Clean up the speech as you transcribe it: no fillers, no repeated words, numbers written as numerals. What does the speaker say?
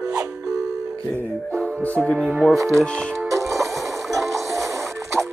Okay, this will give me more fish.